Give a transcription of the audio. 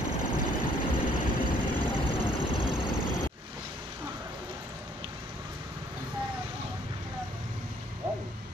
(no speech)